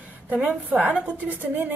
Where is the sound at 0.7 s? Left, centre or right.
Right.